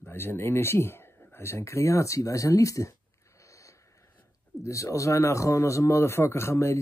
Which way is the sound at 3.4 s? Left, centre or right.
Left.